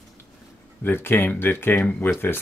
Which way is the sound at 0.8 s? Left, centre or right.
Left.